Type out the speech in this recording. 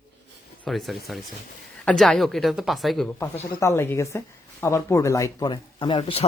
Sorry sorry sorry sorry. আর যাই হোক, এটা তো পাশাই করবো, পাশার সাথে তার লেগে গেছে, আবার পড়বে লাইট পরে। আমি আর একটু।